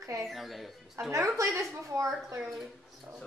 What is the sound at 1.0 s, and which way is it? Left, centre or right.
A child's voice, right.